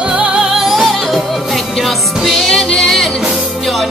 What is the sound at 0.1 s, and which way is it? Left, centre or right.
Music, centre.